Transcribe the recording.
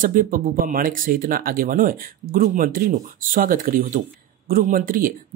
સભ્ય પબુભા માણેક સહિતના આગેવાનોએ ગૃહમંત્રીનું સ્વાગત કર્યું હતું. ગૃહમંત્રીએ